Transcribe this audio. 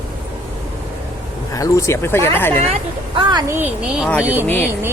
ผมหารูเสียบไม่ค่อยจะได้เลยนะ อ้อนี่นี่ อยู่ตรงนี้ นี่